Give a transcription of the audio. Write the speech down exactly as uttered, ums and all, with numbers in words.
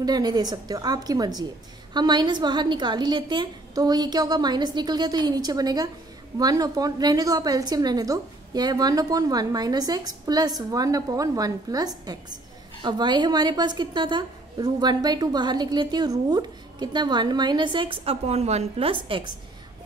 रहने दे सकते हो, आपकी मर्जी है। हम माइनस बाहर निकाल ही लेते हैं, तो ये क्या होगा, माइनस निकल गया तो ये नीचे बनेगा वन अपॉन, रहने दो आप L C M रहने दो, यह है one upon one minus x plus one upon one plus x। अब y हमारे पास कितना था, रू one by two बाहर लिख लेती हूँ, रूट कितना one minus x upon one plus x।